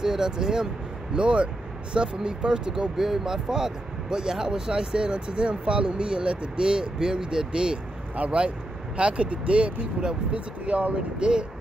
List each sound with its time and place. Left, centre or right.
0.0 s speech: centre
8.2 s speech: right
11.1 s speech: right